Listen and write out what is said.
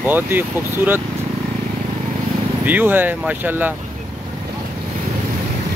बहुत ही खूबसूरत व्यू है माशाल्लाह।